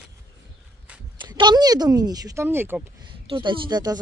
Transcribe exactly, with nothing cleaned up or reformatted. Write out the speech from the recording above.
Tam nie, Dominisiusz, tam nie kop. Tutaj ci tata.